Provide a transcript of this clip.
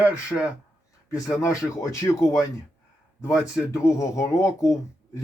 Перше, після наших очікувань 22-го року.